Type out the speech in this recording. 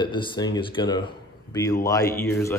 This thing is gonna be light years.